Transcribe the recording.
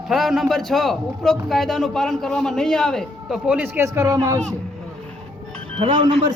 ઠરાવ નંબર 6, ઉપરોક્ત કાયદાનું પાલન કરવામાં નહીં આવે તો પોલીસ કેસ કરવામાં આવશે. ઠરાવ નંબર